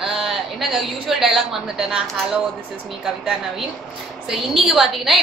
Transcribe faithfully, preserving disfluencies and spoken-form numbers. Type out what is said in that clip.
என்னங்க usual dialogue மறந்துட்டேனா? Hello, this is me Kavitha Naveen. So இன்னைக்கு பார்த்தீங்கன்னா